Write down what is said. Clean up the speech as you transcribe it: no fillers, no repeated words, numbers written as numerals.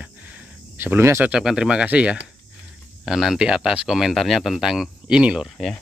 Sebelumnya saya ucapkan terima kasih ya. Nanti atas komentarnya tentang ini lur ya.